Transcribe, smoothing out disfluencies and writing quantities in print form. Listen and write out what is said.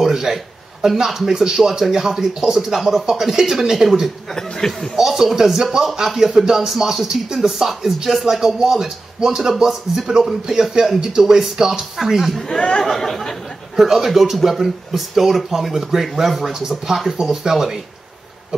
Protege. A knot makes it shorter and you have to get closer to that motherfucker and hit him in the head with it. Also with a zipper, after you're done smash his teeth in, the sock is just like a wallet. Run to the bus, zip it open, pay your fare, and get away scot-free. Her other go-to weapon, bestowed upon me with great reverence, was a pocket full of felony. A